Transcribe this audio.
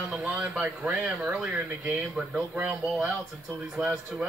On the line by Graham earlier in the game, but no ground ball outs until these last two.